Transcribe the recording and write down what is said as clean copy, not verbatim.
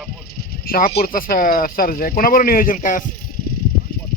शहापूरचा surge आहे. कोणाबरोबर नियोजन काय?